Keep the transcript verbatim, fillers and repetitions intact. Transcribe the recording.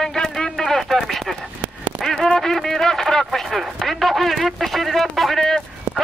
Direngenliğini de göstermiştir. Bizlere bir miras bırakmıştır. bin dokuz yüz yetmiş yediden bugüne